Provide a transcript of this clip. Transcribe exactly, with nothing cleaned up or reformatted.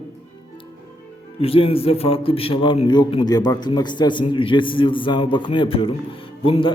Üzerinizde farklı bir şey var mı yok mu diye baktırmak isterseniz ücretsiz yıldızname bakımı yapıyorum. Bunu da